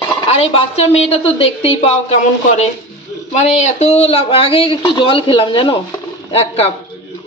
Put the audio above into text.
আর এই বাচ্চা মেয়েটা তো দেখতেই পাও কেমন করে, মানে এত আগে একটু জল খেলাম জানো, এক কাপ।